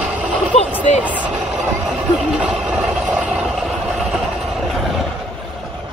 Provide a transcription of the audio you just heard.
Fuck's this?